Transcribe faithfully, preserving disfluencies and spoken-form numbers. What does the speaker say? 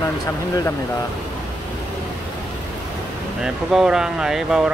참 힘들답니다. 네, 푸바오랑 아이바오랑.